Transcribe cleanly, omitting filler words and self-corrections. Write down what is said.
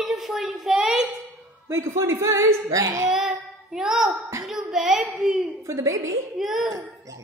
Funny face. Make a funny face. Yeah. No, for the baby. For the baby? Yeah.